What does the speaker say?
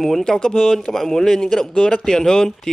Muốn cao cấp hơn, các bạn muốn lên những cái động cơ đắt tiền hơn thì.